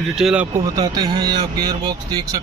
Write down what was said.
Detail आपको बताते हैं। ये आप गियर बॉक्स देख सकते।